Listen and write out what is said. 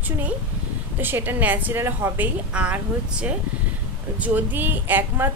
নেই, তো সেটা ন্যাচারাল হবেই। আর হচ্ছে যদি একমাত্র।